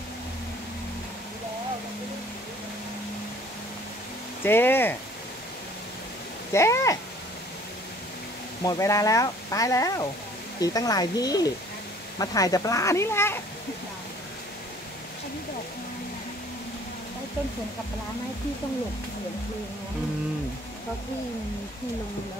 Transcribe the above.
เจ๊ เจ๊ หมดเวลาแล้ว ไปแล้ว อีกตั้งหลายที่ มาถ่ายแต่ปลานี่แหละ อันนี้ดอก ใต้ต้นสนกับปลาไม้ที่ต้องหลบเสียงเพลงนะ เพราะที่มันที่ลง